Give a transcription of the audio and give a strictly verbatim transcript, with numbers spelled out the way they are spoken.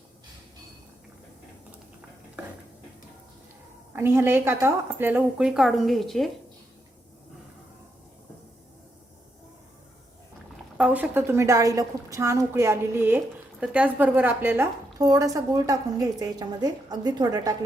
आणि ह्याला एक आता आपल्याला उकळी काढून घ्यायची आहे. पाहू शकता तुम्ही डाळीला खूप छान उकळी आलेली आहे. तर त्याचबरोबर आपल्याला थोडासा गूळ टाकून घ्यायचा आहे याच्यामध्ये, अगदी थोडं टाकलं.